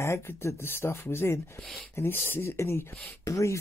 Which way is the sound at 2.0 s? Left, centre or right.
Left.